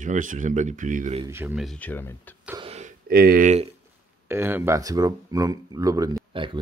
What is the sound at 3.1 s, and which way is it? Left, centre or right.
Speech, right.